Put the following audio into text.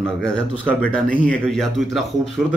नरगिस है तो उसका बेटा नहीं है कि या तू इतना खूबसूरत।